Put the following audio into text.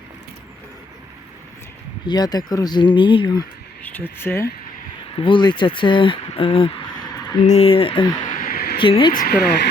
Я так розумію, що це вулиця, це не кінець.